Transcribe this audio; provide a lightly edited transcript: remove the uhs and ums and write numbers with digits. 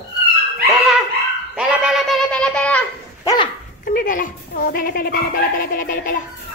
Bella, Bella, Bella, Bella, Bella, Bella, Bella, come here, Bella. Oh, Bella, Bella, Bella, Bella, Bella, Bella, Bella, Bella.